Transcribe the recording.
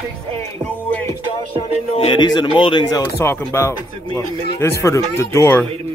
Yeah, these are the moldings I was talking about. Well, this is for the door.